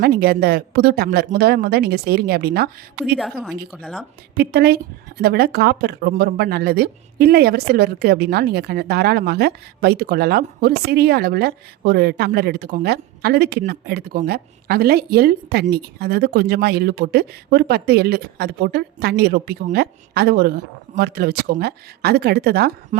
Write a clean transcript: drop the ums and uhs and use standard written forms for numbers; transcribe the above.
நீங்கள் இந்த புது டம்ளர் முத நீங்கள் செய்கிறீங்க அப்படின்னா புதிதாக வாங்கி கொள்ளலாம். பித்தளை அதை விட காப்பர் ரொம்ப ரொம்ப நல்லது. இல்லை எவர் சில்வர் இருக்குது அப்படின்னா நீங்கள் தாராளமாக வைத்து கொள்ளலாம். ஒரு சிறிய அளவில் ஒரு டம்ளர் எடுத்துக்கோங்க, அல்லது கிண்ணம் எடுத்துக்கோங்க. அதில் எள் தண்ணி, அதாவது கொஞ்சமாக எள்ளு போட்டு ஒரு 10 எள்ளு அது போட்டு தண்ணீர் ரொப்பிக்கோங்க. அதை ஒரு முறத்தில் வச்சுக்கோங்க. அதுக்கு அடுத்ததாக